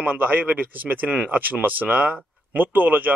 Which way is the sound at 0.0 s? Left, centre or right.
Right.